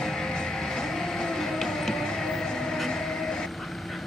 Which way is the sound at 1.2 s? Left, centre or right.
Centre.